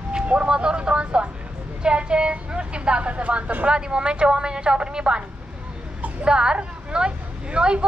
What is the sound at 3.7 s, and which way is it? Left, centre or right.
Speech, right.